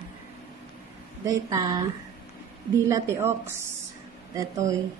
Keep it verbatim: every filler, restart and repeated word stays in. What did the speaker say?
Dayta, dila ti ox. Daytoy.